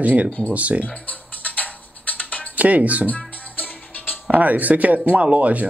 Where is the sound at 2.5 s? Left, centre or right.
Right.